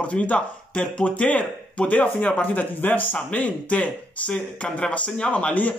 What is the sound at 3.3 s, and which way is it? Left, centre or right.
Speech, left.